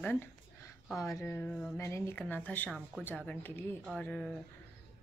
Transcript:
और मैंने निकलना था शाम को जागरण के लिए और।